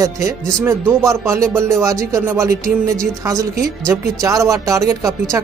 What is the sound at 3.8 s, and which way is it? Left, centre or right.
Speech, right.